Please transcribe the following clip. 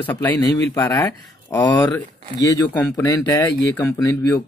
Supply नहीं मिल पा रहा है। और ये जो कंपोनेंट है ये कंपोनेंट भी।